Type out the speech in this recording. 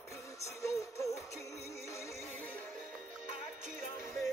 ピンチの時諦め。